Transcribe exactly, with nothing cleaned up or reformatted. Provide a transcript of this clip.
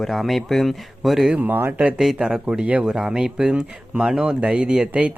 ஒரு அமைப்பு, ஒரு மாற்றத்தை தரக்கூடிய ஒரு அமைப்பு, மனோ தைரியத்தை.